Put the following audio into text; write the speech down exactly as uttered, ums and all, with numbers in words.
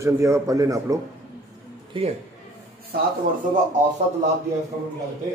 दिया हुआ पढ़ लेना आप लोग, ठीक है। सात वर्षों का औसत लाभ दिया है, इसका हम निकालते हैं।